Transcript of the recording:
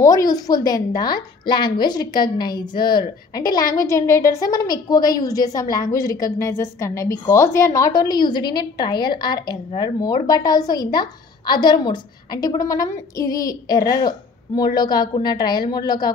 More useful than the language recognizer. అంటే language జనరేటర్సే మనం ఎక్కువగా యూజ్ చేస్తాం లాంగ్వేజ్ రికగ్నైజర్స్ కన్నా, because they are not only used in a trial or error mode but also in the other modes. అంటే ఇప్పుడు మనం ఇది ఎర్రర్ మోడ్లో కాకుండా ట్రయల్ మోడ్లో కాకుండా.